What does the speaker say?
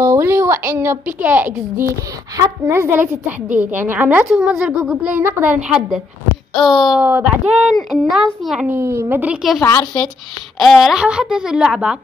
واللي هو انه PK XD نزلت التحديث، يعني عملته في متجر Google Play نقدر نحدث. بعدين الناس يعني مدري كيف عرفت، راحوا حدثوا اللعبة.